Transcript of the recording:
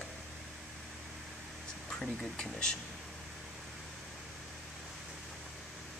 It's in pretty good condition.